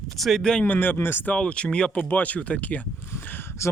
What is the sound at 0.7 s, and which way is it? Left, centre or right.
Speech, left.